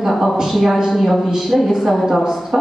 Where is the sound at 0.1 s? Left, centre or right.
Centre.